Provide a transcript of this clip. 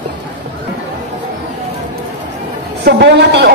Subong nga.